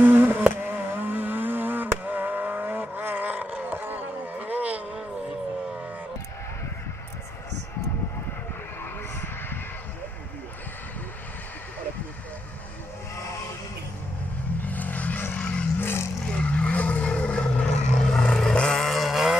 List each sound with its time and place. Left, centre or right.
0.0 s a sound: right
0.6 s vehicle: right
14.7 s vehicle: left
15.3 s a sound: left
15.8 s vehicle: left
16.3 s vehicle: left; by 19.3 s centre